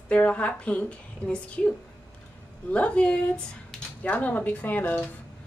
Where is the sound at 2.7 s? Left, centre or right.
Centre.